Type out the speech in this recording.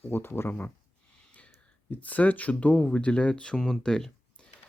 отворами. І це чудово виділяє цю модель.